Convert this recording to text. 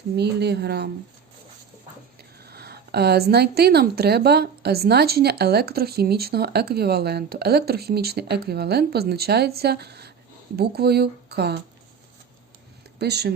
Міліграм. Знайти нам треба значення електрохімічного еквіваленту. Електрохімічний еквівалент позначається буквою К. Пишемо.